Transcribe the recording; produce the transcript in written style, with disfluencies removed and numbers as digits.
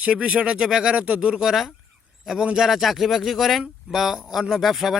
সে বিষয়টা হচ্ছে বেকারত্ব দূর করা এবং যারা চাকরি বাকরি করেন বা অন্য ব্যবসা।